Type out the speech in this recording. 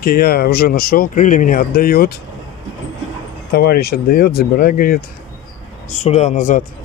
Я уже нашел, крылья меня отдает. Товарищ отдает, забирай, говорит, сюда назад.